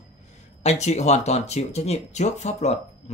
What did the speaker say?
Anh chị hoàn toàn chịu trách nhiệm trước pháp luật.